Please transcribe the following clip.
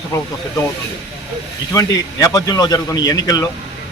ప్రభుత్వం సిద్ధమవుతుంది. ఇటువంటి నేపథ్యంలో జరుగుతున్న ఈ ఎన్నికల్లో